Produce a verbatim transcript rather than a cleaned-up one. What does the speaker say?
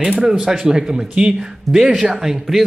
Entra no site do Reclame Aqui, veja a empresa.